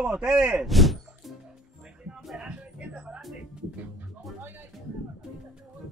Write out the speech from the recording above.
Con ustedes.